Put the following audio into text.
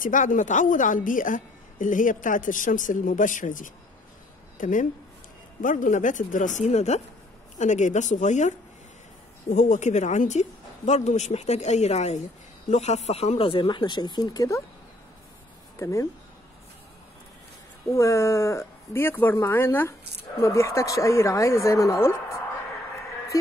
بعد ما اتعود على البيئة اللي هي بتاعه الشمس المباشرة دي. تمام. برضو نبات الدراسينا ده أنا جايباه صغير وهو كبر عندي، برضو مش محتاج اي رعاية، له حافة حمراء زي ما إحنا شايفين كده. تمام. وبيكبر معانا، ما بيحتاجش اي رعاية زي ما أنا قلت. في.